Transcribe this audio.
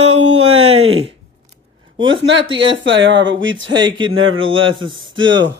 No way! Well, it's not the SIR, but we take it nevertheless. It's still.